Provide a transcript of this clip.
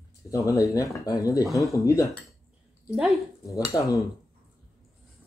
Vocês estão vendo aí, né? Baianinha deixando comida. E daí? O negócio tá ruim.